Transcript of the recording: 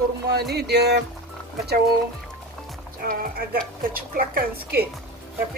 Kurma ni dia macam agak kecoklatan sikit. Tapi